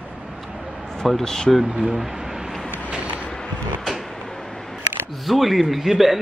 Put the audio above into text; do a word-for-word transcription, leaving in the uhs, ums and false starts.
Voll das schön hier. So, ihr Lieben, hier beenden.